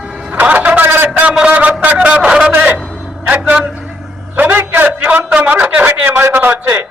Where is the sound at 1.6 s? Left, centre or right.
Right.